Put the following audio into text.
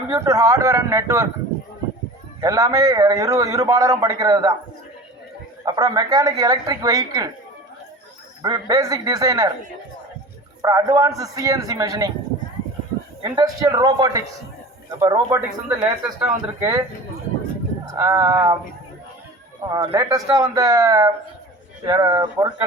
Computer hardware and network எல்லாமே இருபாலரும் படிக்கிறது தான். அப்புறம் mechanic electric vehicle, basic designer, அப்புறம் advance CNC machining, industrial robotics. இப்போ ரோபோட்டிக்ஸ் வந்து லேட்டஸ்ட்டாக வந்திருக்கு. லேட்டஸ்ட்டாக வந்த பொருட்கள்.